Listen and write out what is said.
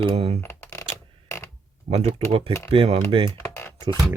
만족도가 100배 만배 좋습니다.